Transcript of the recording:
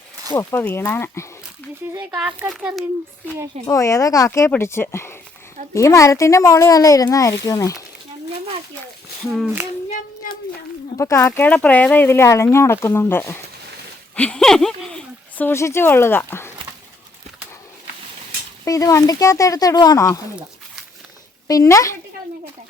ഓ, അപ്പൊ വീണാനെ. This is A കാക്കക്കറി. ഓ, ഏതോ കാക്കയെ പിടിച്ച്. ഈ മരത്തിന്റെ മുകളിൽ നല്ല ഇരുന്നായിരിക്കുന്നേ. അപ്പൊ കാക്കയുടെ പ്രേതം ഇതിൽ അലഞ്ഞു നടക്കുന്നുണ്ട്, സൂക്ഷിച്ചു കൊള്ളുക. അപ്പൊ ഇത് വണ്ടിക്കകത്ത് എടുത്തിടുവാണോ പിന്നെ? വെട്ടിക്കളഞ്ഞേക്കട്ടെ.